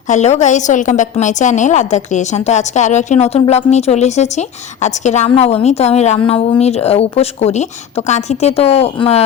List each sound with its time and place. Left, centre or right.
0.1 s a woman's voice: left